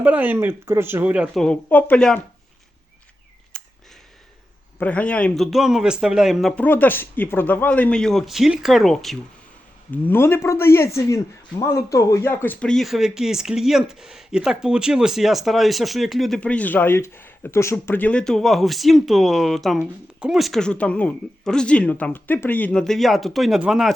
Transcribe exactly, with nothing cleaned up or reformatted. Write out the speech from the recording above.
Забираємо ми, коротше говоря, того Опеля. Приганяємо додому, виставляємо на продаж, і продавали ми його кілька років. Ну, не продається він. Мало того, якось приїхав якийсь клієнт, і так вийшло, я стараюся, що як люди приїжджають, то щоб приділити увагу всім, то там комусь кажу, там, ну, роздільно, там, ти приїдь на дев'яту, той на дванадцяту.